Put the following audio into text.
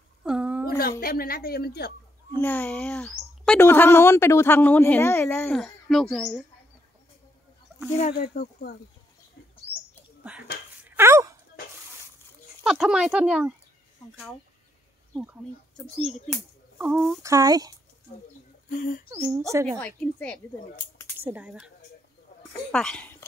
อ๋อ อู้ดอกเต็มเลยนะแต่มันเจือบ ไหนอ่ะ ไปดูทางโน้น ไปดูทางโน้นเห็น เลยเลย ลูกใหญ่เลย ที่มันเป็นพวง เอ้า ตัดทำไมต้นยาง ของเขา ของเขา นี่จำซี่กระติ่ง อ๋อ ขายเสียดาย อ่อยกินแสบอยู่ตัวนี้ เสียดายปะไป